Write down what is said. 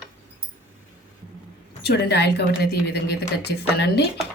చూడండి, ఆయిల్ కవర్ని అయితే ఈ విధంగా అయితే కట్ చేస్తానండి.